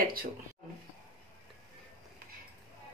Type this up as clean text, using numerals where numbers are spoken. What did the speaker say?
చేయొచ్చు.